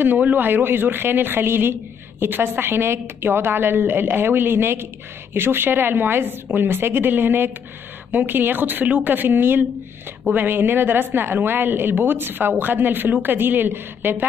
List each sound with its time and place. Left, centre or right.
0.0 s speech: right